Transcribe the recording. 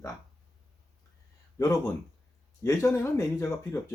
여러분, 예전에는 매니저가 필요 없죠.